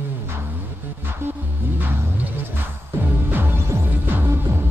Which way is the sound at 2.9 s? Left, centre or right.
Right.